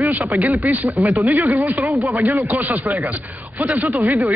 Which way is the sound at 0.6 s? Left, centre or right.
Right.